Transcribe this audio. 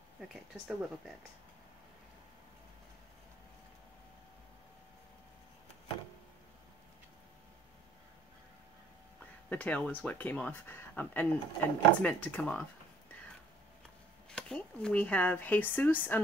Okay, just a little bit. The tail was what came off, and it's meant to come off. Okay, we have Jesus and